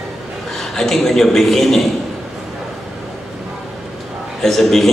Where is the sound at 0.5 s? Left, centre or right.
Centre.